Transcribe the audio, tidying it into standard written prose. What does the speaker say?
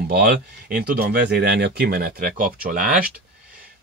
Én tudom vezérelni a kimenetre kapcsolást.